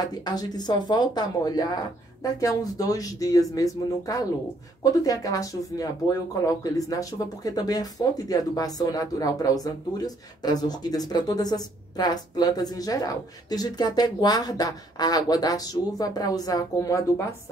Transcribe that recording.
A gente só volta a molhar daqui a uns 2 dias mesmo no calor. Quando tem aquela chuvinha boa, eu coloco eles na chuva, porque também é fonte de adubação natural para os antúrios, para as orquídeas, para todas as plantas em geral. Tem gente que até guarda a água da chuva para usar como adubação.